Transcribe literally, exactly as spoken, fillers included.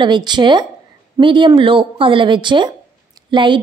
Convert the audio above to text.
வச்சு medium low அதில் வச்சு லைட்.